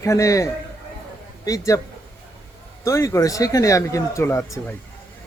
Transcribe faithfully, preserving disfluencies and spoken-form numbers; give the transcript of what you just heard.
এখানে পিৎজা তৈরি করে সেখানে আমি কিন্তু চলে যাচ্ছি ভাই।